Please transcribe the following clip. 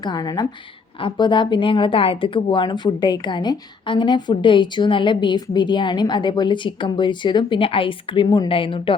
കാണണം. അപ്പോൾ ഇതാ പിന്നെ ഞങ്ങൾ താഴത്തേക്ക് പോവാണ് ഫുഡ് കഴിക്കാൻ. അങ്ങനെ ഫുഡ് കഴിച്ചു. നല്ല ബീഫ് ബിരിയാണിയും അതേപോലെ ചിക്കൻ പൊരിച്ചതും പിന്നെ ഐസ്ക്രീമും ഉണ്ടായിരുന്നു കേട്ടോ.